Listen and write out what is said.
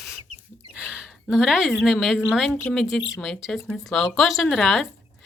Ну, граю з ними, як з маленькими дітьми, чесне слово. Кожен раз.